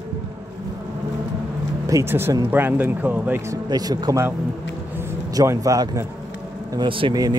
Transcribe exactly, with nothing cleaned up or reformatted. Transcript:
Peterson, Brand and Co. They, they should come out and join Wagner, and they'll see me in the